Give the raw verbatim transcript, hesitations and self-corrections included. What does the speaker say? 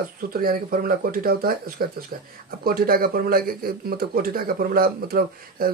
सूत्र यानी कि formula cot theta होता है, स्क्वायर स्क्वायर। अब कोट थीटा का फॉर्मूला मतलब कोट थीटा का फॉर्मूला मतलब।